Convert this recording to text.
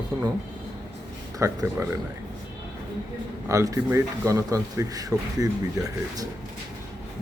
কখনো থাকতে পারে নাই। আলটিমেট গণতান্ত্রিক শক্তির বিজয় হয়েছে।